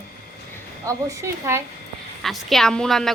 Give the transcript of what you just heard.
অবশ্যই খায়। আজকে আম্মু রান্না।